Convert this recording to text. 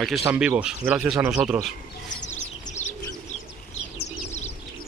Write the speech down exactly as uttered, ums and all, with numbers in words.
Aquí están vivos, gracias a nosotros.